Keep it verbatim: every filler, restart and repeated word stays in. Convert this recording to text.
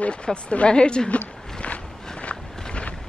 We'd crossed the road.